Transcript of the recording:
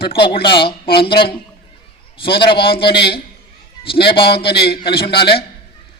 పెట్టుకోకుండా మనందరం సోదర భావంతో, స్నేహభావంతో కలిసి ఉండాలి.